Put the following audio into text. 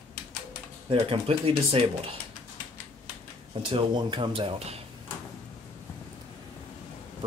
They are completely disabled until one comes out.